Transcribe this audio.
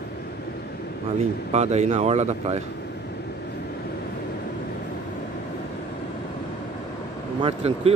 Uma limpada aí na orla da praia. O mar tranquilo.